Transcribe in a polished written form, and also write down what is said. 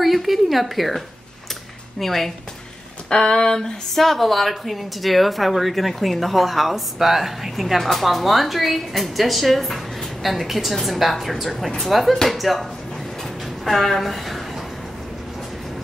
Are you getting up here? Anyway, still have a lot of cleaning to do if I were gonna clean the whole house, but I think I'm up on laundry and dishes, and the kitchens and bathrooms are clean, so that's a big deal.